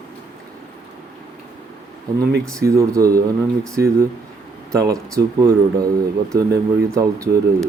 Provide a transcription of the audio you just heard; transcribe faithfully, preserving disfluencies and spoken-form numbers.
ഒന്ന് മിക്സ് ചെയ്ത് കൊടുത്തത്. അങ്ങനെ മിക്സ് ചെയ്ത് തിളച്ച് പോരും കേട്ടോ. അത് പത്ത് മിനിറ്റ് കഴിയുമ്പോഴേക്കും തിളച്ച് വരും അത്.